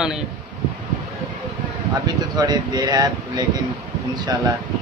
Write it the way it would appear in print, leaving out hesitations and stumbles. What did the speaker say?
अभी तो थोड़ी देर है, लेकिन इंशाल्लाह।